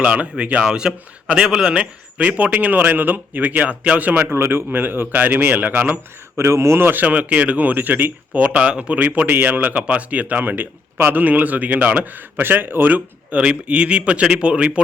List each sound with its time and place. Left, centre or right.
0.0 s speech: centre
4.3 s speech: right
6.3 s speech: right
8.3 s speech: right